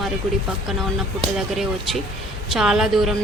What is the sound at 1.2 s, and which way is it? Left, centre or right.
Speech, centre.